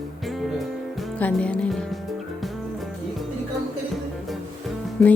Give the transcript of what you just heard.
कांदे आणायला. नाही.